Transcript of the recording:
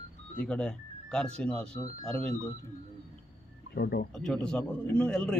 ಈ ಕಡೆ ಕಾರ್ ಶ್ರೀನಿವಾಸು, ಅರವಿಂದು, ಚೋಟು ಸಾಬು, ಇನ್ನೂ ಎಲ್ಲರೂ.